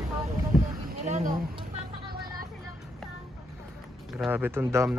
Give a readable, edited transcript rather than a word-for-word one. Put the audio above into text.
Grabe tong dam.